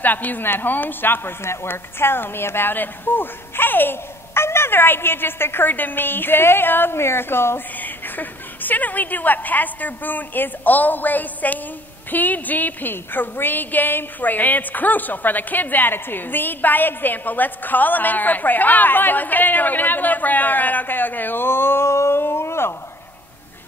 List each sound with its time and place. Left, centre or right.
0.0 s a woman's voice: left
7.8 s a woman's voice: left
22.2 s speech: left